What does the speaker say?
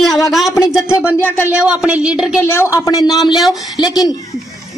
आवेगा। अपनी जत्थेबंदियां कर ले, अपने लीडर के ले, अपने नाम ले, लेकिन।